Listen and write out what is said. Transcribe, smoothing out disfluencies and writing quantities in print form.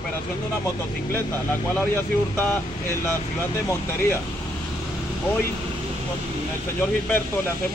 Operación de una motocicleta, la cual había sido hurtada en la ciudad de Montería. Hoy, con el señor Gilberto, le hacemos